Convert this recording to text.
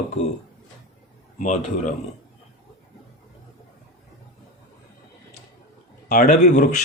మధురము. అడవి వృక్ష.